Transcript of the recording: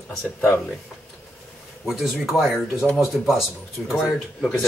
Aceptable. What is required is almost impossible. It's required Lo que se